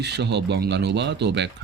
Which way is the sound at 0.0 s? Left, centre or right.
Right.